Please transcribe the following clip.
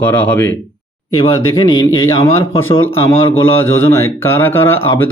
করা হবে। এবার দেখে নিন এই আমার ফসল আমার গোলা যোজনায় কারা কারা আবেদন।